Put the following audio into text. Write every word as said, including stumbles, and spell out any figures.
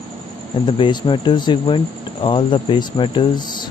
In the base metal segment, all the base metals